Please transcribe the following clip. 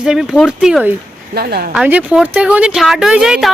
আমি ফোর্থই হই। না না, আমি যে ফোর্থ থেকে কোনদিন থার্ড হয়ে যাই।